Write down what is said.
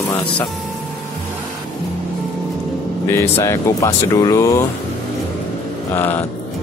Masak. Ini saya kupas dulu.